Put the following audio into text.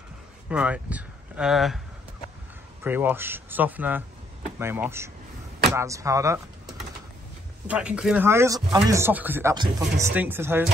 Right, pre-wash, softener, main wash, Raz powder, vacuum cleaner hose. I'm using softener because it absolutely fucking stinks, this hose.